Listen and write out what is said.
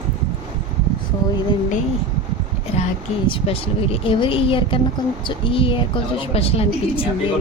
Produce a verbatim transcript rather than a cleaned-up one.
So ఇదండి Rakhi special video. Every year కన్నా కొంచెం ఈ ఇయర్ కొంచెం స్పెషల్ అనిపించింది.